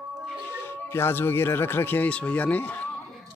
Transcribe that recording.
प्याज वगैरह रख रखे हैं इस भैया ने।